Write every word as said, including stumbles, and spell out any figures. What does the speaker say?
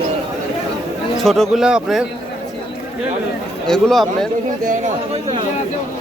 ছোটগুলো আপনার, এগুলো আপনার।